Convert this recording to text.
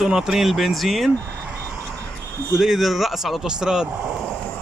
ناطرين البنزين، قديد الرأس على الاوتوستراد.